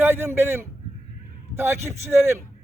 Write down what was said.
Günaydın benim takipçilerim.